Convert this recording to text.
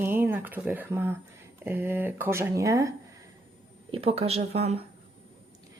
Na których ma korzenie i pokażę Wam.